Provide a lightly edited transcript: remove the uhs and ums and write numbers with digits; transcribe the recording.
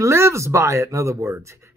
Lives by it, in other words.